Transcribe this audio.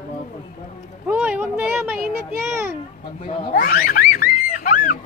Hoy, wag na yan. Mainit yan. Pag may ano,